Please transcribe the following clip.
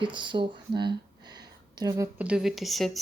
Підсохне. Треба подивитися.